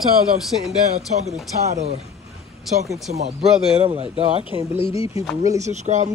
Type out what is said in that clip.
Sometimes I'm sitting down talking to Todd or talking to my brother, and I'm like, dog, I can't believe these people really subscribing.